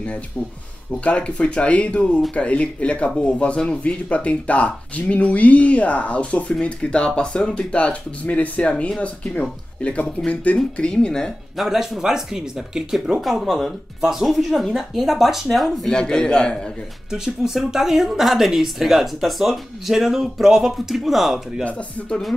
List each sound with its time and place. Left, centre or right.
1.0 s speech: left
7.7 s speech: left
10.9 s a man's voice: centre
11.5 s a woman's voice: centre
13.2 s speech: centre
15.9 s a man's voice: centre
17.1 s a woman's voice: centre
21.6 s speech: left